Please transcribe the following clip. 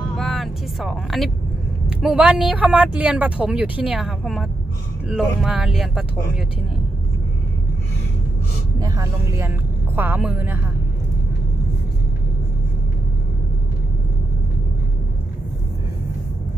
บ้านที่สองอันนี้ หมู่บ้านนี้พ่อมัดเรียนประถมอยู่ที่เนี่ยค่ะพ่อมัด ลงมาเรียนประถมอยู่ที่นี่ เนี่ยค่ะโรงเรียนขวามือนะคะ